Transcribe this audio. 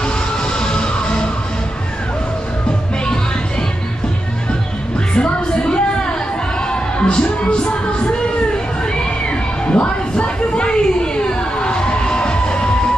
Ça va, vous allez bien? Je ne vous entends plus. Allez, faites du bruit.